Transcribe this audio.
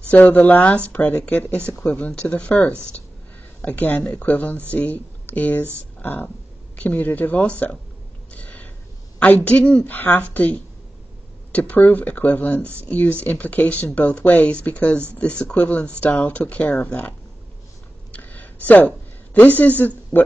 So the last predicate is equivalent to the first. Again, equivalency is commutative also. I didn't have to prove equivalence, use implication both ways, because this equivalence style took care of that. So this is what